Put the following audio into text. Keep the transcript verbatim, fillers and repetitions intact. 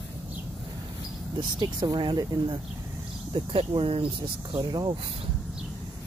The sticks around it and the, the cutworms just cut it off.